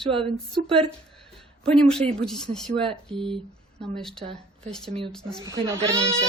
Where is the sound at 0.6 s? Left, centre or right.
Centre.